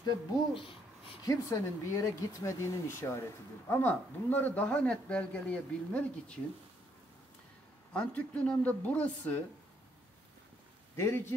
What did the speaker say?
İşte bu kimsenin bir yere gitmediğinin işaretidir. Ama bunları daha net belgeleyebilmek için antik dönemde burası derici.